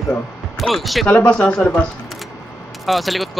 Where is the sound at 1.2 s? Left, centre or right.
Centre.